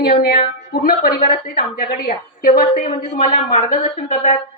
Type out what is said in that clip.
घेऊन या, पूर्ण परिवारासहित आमच्याकडे या. तेव्हाच ते म्हणजे तुम्हाला मार्गदर्शन करतात.